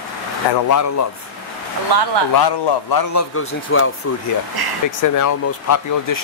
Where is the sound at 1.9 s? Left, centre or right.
Right.